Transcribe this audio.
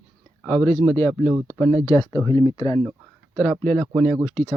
ॲव्हरेजमध्ये आपलं उत्पन्न जास्त होईल मित्रांनो. तर आपल्याला कोण्या गोष्टीचा